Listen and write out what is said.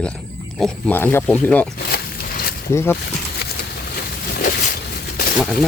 ละโอ้หมานครับผมพี่น้อง นี่ครับ หมาน